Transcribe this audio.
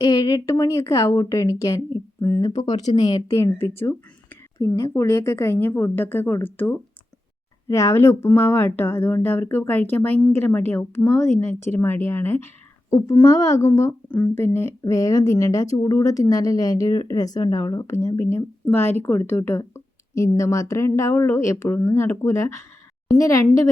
7-8 മണിയൊക്കെ ആവും കേട്ടോ എണീക്കാൻ. ഇന്നിപ്പോൾ കുറച്ച് നേരത്തെ എണിപ്പിച്ചു. പിന്നെ കുളിയൊക്കെ കഴിഞ്ഞ് ഫുഡൊക്കെ കൊടുത്തു. രാവിലെ ഉപ്പുമാവാട്ടോ, അതുകൊണ്ട് അവർക്ക് കഴിക്കാൻ ഭയങ്കര മടിയാണ്. ഉപ്പുമാവ് തിന്നാൻ ഇച്ചിരി മടിയാണ്. ഉപ്പുമാവാകുമ്പോൾ പിന്നെ വേഗം തിന്നണ്ട, ആ ചൂടുകൂടെ തിന്നാലല്ലേ അതിന്റെ ഒരു രസം ഉണ്ടാവുള്ളൂ. അപ്പം ഞാൻ പിന്നെ വാരി കൊടുത്തു കേട്ടോ. ഇന്ന് മാത്രമേ ഉണ്ടാവുള്ളൂ, എപ്പോഴൊന്നും നടക്കൂല. പിന്നെ രണ്ട്.